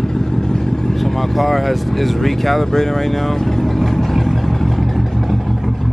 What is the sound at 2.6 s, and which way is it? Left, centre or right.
Vehicle, centre.